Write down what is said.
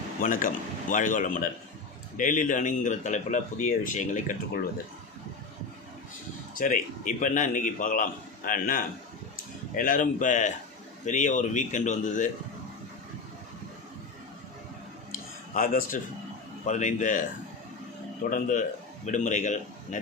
வணக்கம், வாழ்க வளமுடன். டெய்லி லேர்னிங்கிற தலைப்பில் புதிய விஷயங்களை கற்றுக்கொள்வது. சரி, இப்போ என்ன இன்றைக்கி பார்க்கலாம் அப்படின்னா, எல்லோரும் இப்போ பெரிய ஒரு வீக்கெண்டு வந்தது. ஆகஸ்ட் 15 தொடர்ந்து விடுமுறைகள்.